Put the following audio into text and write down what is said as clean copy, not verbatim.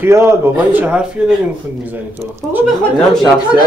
خیال بابا، این چه حرفیه داری می‌کنی می‌زنی تو؟ بابا به خاطر اینم شخصیت.